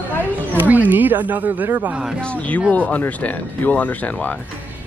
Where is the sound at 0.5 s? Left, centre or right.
Right.